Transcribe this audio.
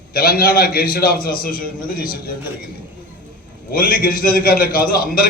Telangana gazetted officer association మీద చేయడం జరిగింది. ఓన్లీ గెజిటెడ్ అధికారులే కాదు, అందరికీ.